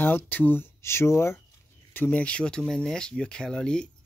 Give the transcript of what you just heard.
How to make sure to manage your calorie.